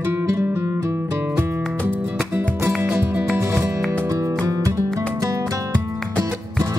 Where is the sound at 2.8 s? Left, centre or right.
Right.